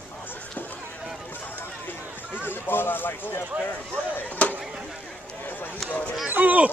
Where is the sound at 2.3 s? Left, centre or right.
Left.